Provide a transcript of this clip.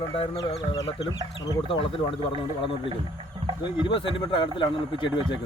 ഉണ്ടായിരുന്ന വെള്ളത്തിലും നമ്മൾ കൊടുത്ത വളത്തിലുമാണ് ഇത് വളർന്നുകൊണ്ടിരിക്കുന്നത്. ഇത് 20 സെൻറ്റിമീറ്റർ അകലത്തിലാണ് നമ്മളിപ്പോൾ ചെടി വെച്ചേക്കുന്നത്.